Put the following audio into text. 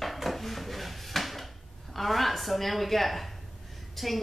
All right, so now we got Tingle.